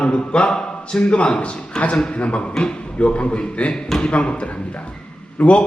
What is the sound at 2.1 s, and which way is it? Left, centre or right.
A man's voice, left.